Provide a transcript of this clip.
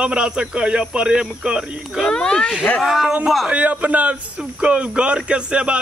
हमरा से कहिया प्रेम करी, हम अपना घर के सेवा।